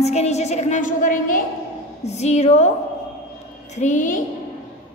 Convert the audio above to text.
के नीचे से लिखना शुरू करेंगे 0 3।